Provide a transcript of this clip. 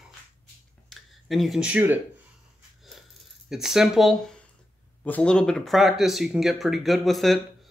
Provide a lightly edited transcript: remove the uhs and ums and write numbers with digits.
And you can shoot it. It's simple. With a little bit of practice, you can get pretty good with it.